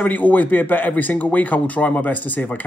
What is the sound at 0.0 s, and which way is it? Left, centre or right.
Speech, left.